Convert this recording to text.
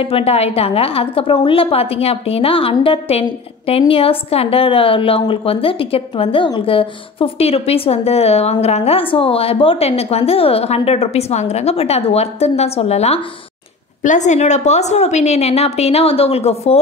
எக்ஸைட்மெண்ட்டாக ஆகிட்டாங்க. அதுக்கப்புறம் உள்ளே பார்த்தீங்க அப்படின்னா அண்டர் 10 இயர்ஸ்க்கு அண்டர் உள்ளவங்களுக்கு வந்து டிக்கெட் வந்து உங்களுக்கு 50 ருபீஸ் வந்து வாங்குறாங்க. ஸோ அபோவ் 10க்கு வந்து 100 ருபீஸ் வாங்குறாங்க. பட் அது ஒர்த்துன்னு தான் சொல்லலாம். ப்ளஸ் என்னோடய பர்சனல் ஒப்பீனியன் என்ன அப்படின்னா வந்து உங்களுக்கு 4